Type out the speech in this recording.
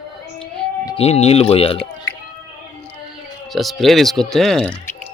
వీటికి నీళ్ళు పోయాలి. స్ప్రే తీసుకొస్తే.